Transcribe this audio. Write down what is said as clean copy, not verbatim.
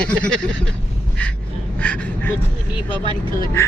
เมื่อคืนนี้พอวันเกิด